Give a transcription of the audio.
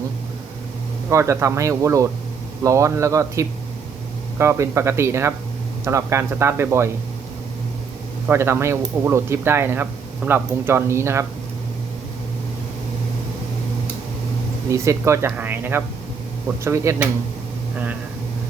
ก็จะทำให้ overload ร้อนแล้วก็ทริป ก็เป็นปกตินะครับสำหรับการสตาร์ทบ่อยๆก็จะทำให้ overload trip ได้นะครับสำหรับวงจรนี้นะครับ reset ก็จะหายนะครับ กดสวิตช์ S1